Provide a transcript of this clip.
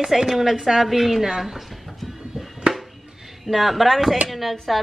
Sa inyong nagsabi na marami sa inyong nagsabi.